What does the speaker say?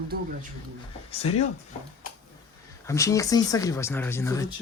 Dobrać w ogóle. Serio? A mi się nie chce nic nagrywać na razie nawet.